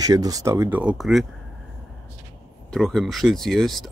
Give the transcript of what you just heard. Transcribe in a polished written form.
Się dostały do okry. Trochę mszyc jest,